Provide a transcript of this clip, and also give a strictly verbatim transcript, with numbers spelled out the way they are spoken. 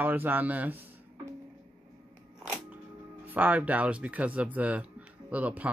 On this. Five dollars because of the little pump.